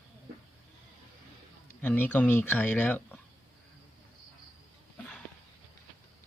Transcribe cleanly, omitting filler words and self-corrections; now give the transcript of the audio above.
อันนี้ก็มีไข่แล้ว